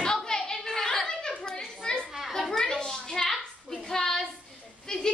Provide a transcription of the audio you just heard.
Okay, and we have like the British first. The British taxed because they